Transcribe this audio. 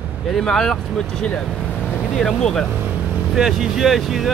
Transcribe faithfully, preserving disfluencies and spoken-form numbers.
يعني ما علقت ما حتى شي لعبه، كي دايرة موغله فيها شي جاي شي.